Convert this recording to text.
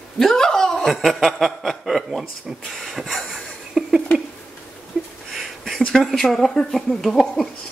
No! It wants some. It's going to try to open the doors.